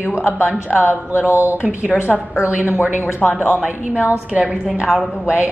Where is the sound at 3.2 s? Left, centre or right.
Centre.